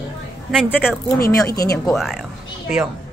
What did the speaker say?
那你这个乌米没有一点点过来哦？不用。